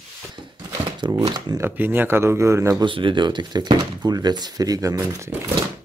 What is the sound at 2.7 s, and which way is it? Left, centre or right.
Speech, right.